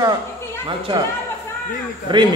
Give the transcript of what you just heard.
Marcha. Rítmica.